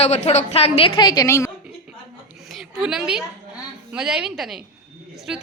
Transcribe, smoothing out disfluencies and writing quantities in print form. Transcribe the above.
બરાબર, થોડોક થાક દેખાય કે નહીં? પૂનમબી, મજા આવી ને તને? શ્રુતિ?